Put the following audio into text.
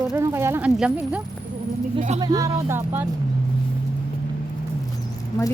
No, kaya lang ang lamig, no? Sa may araw dapat.